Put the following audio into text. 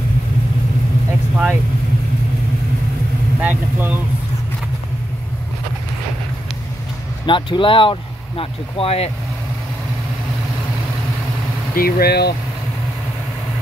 X-Pipe, MagnaFlow. Not too loud, not too quiet. Derail.